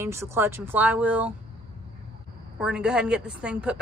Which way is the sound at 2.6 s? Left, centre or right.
Centre.